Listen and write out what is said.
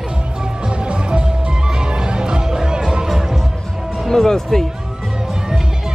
Move those feet.